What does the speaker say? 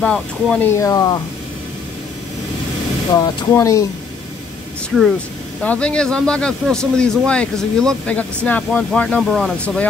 About 20 screws. Now the thing is, I'm not going to throw some of these away because if you look, they got the Snap-on part number on them, so they